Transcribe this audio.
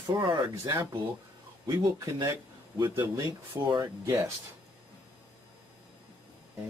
For our example, we will connect with the Link4 guest.